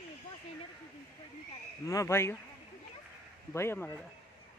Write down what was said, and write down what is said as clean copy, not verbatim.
म भइगयो, भयो मलाई त।